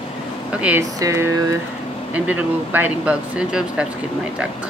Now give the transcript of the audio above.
Okay, so invisible biting bug syndrome, stops kid my.